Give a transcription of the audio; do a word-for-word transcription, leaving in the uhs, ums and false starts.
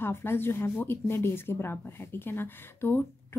Half life जो है वो इतने डेज़ के बराबर है, ठीक है ना। तो।